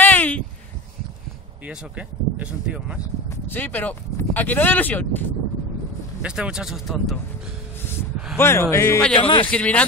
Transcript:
Gay. ¿Y eso qué? ¿Es un tío más? Sí, pero ¿a que no da ilusión? Este muchacho es tonto. Bueno, Es un gallego ¿qué más? Discriminando.